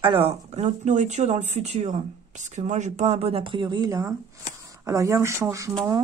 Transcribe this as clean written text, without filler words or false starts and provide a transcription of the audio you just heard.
Alors, notre nourriture dans le futur. Parce que moi, j'ai pas un bon a priori, là. Alors, il y a un changement.